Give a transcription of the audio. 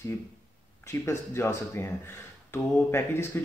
Cheapest जा सकते हैं। तो पैकेजेस की।